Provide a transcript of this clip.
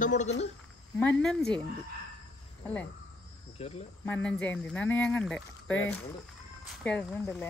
മന്നം ജയന്തി അല്ലേ? മന്നം ജയന്തി എന്നാണ് ഞാൻ കണ്ടത്. കേട്ടിട്ടുണ്ടല്ലേ?